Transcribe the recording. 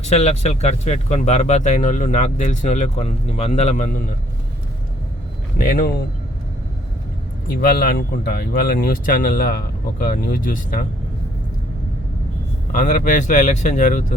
లక్షలు లక్షలు ఖర్చు పెట్టుకొని బర్బాత్ అయిన వాళ్ళు నాకు తెలిసిన వాళ్ళే కొన్ని వందల మంది ఉన్నారు. నేను ఇవాళ అనుకుంటా, ఇవాళ న్యూస్ ఛానల్లో ఒక న్యూస్ చూసిన, ఆంధ్రప్రదేశ్లో ఎలక్షన్ జరుగుతుంది.